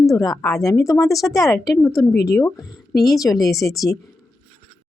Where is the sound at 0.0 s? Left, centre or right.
Left.